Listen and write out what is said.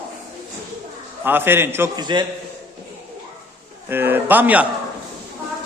Aferin, çok güzel. Bamya.